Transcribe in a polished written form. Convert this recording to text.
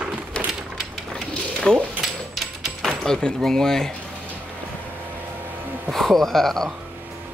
Oh, open it the wrong way. Wow.